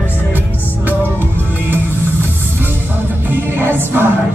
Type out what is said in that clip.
Say slowly. It's me on the PS5.